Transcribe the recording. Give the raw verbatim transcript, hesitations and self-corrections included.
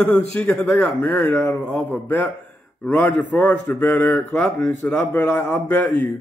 She got they got married out of off a bet. Roger Forrester bet Eric Clapton. He said, "I bet I, I bet you."